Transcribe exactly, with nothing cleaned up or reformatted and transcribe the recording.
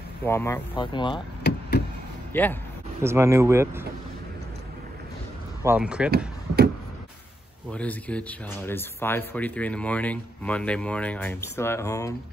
Walmart parking lot. Yeah. This is my new whip. While I'm Crip. What is good, y'all? It is five forty-three in the morning, Monday morning. I am still at home.